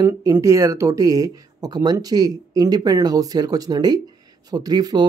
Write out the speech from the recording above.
Interior తోటి ఒక మంచి ఇండిపెండెంట్ హౌస్ సేల్కి వచ్చిందండి. So 3 floor.